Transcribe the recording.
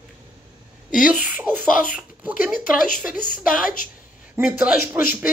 Isso eu faço porque me traz felicidade, me traz prosperidade.